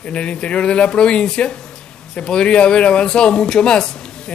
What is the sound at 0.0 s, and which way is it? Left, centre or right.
Speech, left.